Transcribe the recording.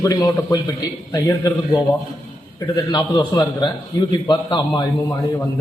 தூத்துக்குடி மாவட்டம் கோயில்பட்டி. நான் இருக்கிறது கோவா. கிட்டத்தட்ட 40 வருஷமாக இருக்கிறேன். யூடியூப் பார்த்து தான் அம்மா அறிமுகமாக வந்தேன்.